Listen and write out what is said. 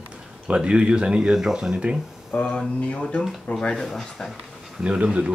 But do you use any ear drops or anything? Neoderm provided last time. Neoderm to do